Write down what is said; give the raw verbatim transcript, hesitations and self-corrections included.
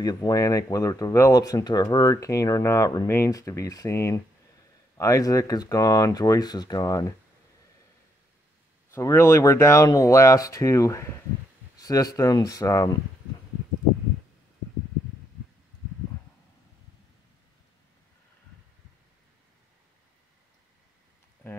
The Atlantic. Whether it develops into a hurricane or not remains to be seen. Isaac is gone. Joyce is gone. So really, we're down to the last two systems. Um,